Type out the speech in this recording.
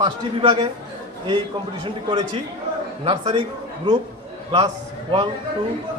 পাঁচটি বিভাগে এই কম্পিটিশনটি করেছি। Nursery group class 1, 2।